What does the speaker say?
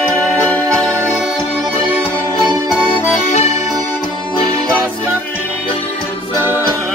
Duas camisas.